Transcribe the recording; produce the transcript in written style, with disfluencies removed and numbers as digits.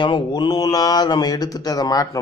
ஒன்று ஒன்றா நம்ம எடுத்துட்டு அதை மாட்டினோம்.